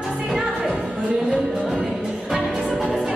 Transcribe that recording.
Say nothing, but in nothing. I just.